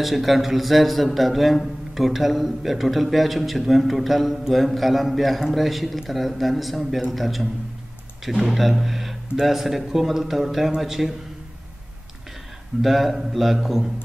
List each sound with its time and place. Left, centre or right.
0.0 s a man's voice: centre
12.8 s a man's voice: centre